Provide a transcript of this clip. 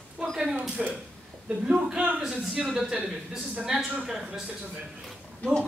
What can you infer? The blue curve is at zero delta elevation. This is the natural characteristics of the airplane. No.